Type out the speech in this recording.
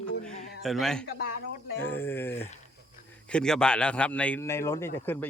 เห็นไหม กระบะรถแล้ว เออ ขึ้นกระบะแล้วครับ ในรถนี่จะขึ้นไป